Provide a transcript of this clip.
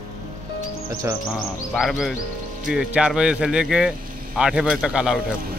अच्छा। हाँ, 12 बजे, 4 बजे से लेके 8 बजे तक अलाउड है।